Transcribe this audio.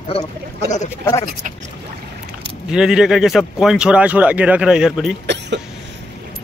धीरे धीरे करके सब कॉइन छोड़ा छोड़ा के रख रहा है इधर पर ही।